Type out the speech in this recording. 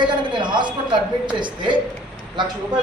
కనుక నేను hospital admit చేస్తే ₹1,00,000.